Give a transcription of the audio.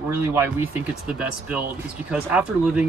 Really why we think it's the best build is because after living